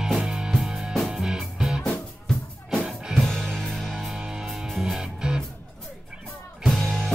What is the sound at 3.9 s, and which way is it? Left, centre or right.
Music, centre.